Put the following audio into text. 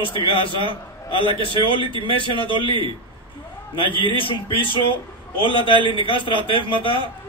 Στη Γάζα, αλλά και σε όλη τη Μέση Ανατολή. Να γυρίσουν πίσω όλα τα ελληνικά στρατεύματα.